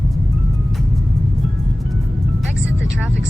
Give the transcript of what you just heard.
Exit the traffic.